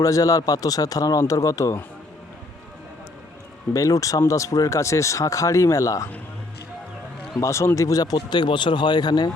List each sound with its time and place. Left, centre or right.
0.0 s speech: left
3.8 s speech: left
7.3 s speech: left